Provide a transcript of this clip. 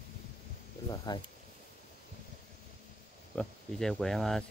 Rất là hay. Vâng, video của em.